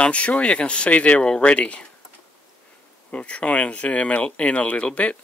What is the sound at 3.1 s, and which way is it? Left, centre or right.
Speech, left.